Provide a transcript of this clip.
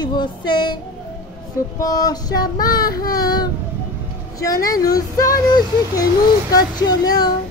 Você suporte a barra, te olhar nos olhos de quem nunca te olhou.